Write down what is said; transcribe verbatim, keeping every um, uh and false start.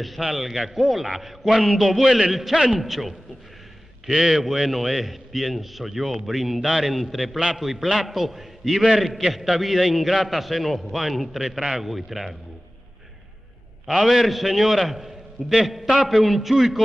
Salga cola cuando vuele el chancho. Qué bueno es, pienso yo, brindar entre plato y plato y ver que esta vida ingrata se nos va entre trago y trago. A ver, señora, destape un chuico.